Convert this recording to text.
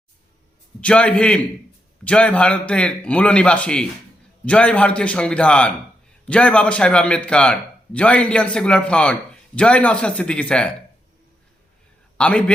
জয় ভীম, জয় ভারতের মূলনিবাসী, জয় ভারতীয় সংবিধান, জয় বাবা সাহেব আম্বেদকর, জয় Indian secular front, জয় নওশাদ সিদ্দিকী স্যার। আমি।